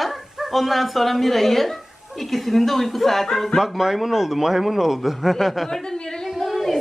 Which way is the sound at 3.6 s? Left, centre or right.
Centre.